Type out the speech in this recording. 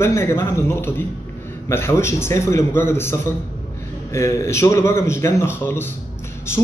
بالنا يا جماعة من النقطة دي، ما تحاولش تسافر لمجرد السفر. الشغل بره مش جنة خالص.